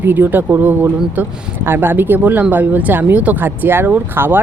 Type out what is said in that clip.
ভিডিওটা করব বলুন তো? আর বাবিকে বললাম, বাবি বলছে আমিও তো খাচ্ছি। আর ওর খাবার।